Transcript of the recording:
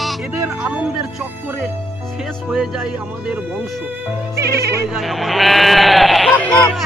এদের আনন্দের চক্করে শেষ হয়ে যায় আমাদের বংশ, শেষ হয়ে যায় আমাদের।